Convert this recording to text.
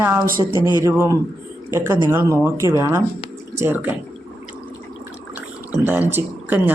ആവശ്യത്തിന് എരിവും ഒക്കെ നിങ്ങൾ നോക്കി വേണം ചേർക്കാൻ. എന്തായാലും ചിക്കൻ.